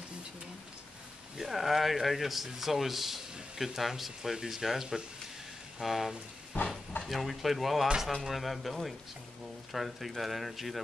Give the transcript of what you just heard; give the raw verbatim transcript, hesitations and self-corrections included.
In two games. Yeah, I, I guess it's always good times to play these guys, but um, you know, we played well last time we were in that building, so we'll try to take that energy that.